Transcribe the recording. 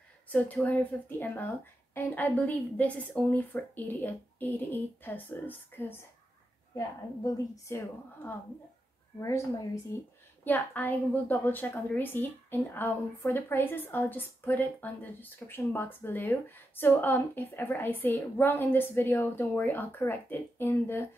So 250 ml, and I believe this is only for 88 pesos, because yeah, I believe so. Where's my receipt? Yeah, I will double check on the receipt, and for the prices, I'll just put it on the description box below. So if ever I say it wrong in this video, don't worry, I'll correct it in the